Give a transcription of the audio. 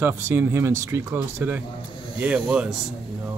Tough seeing him in street clothes today? Yeah, it was.